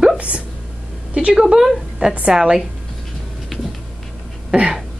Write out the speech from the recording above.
Oops. Did you go boom? That's Sally.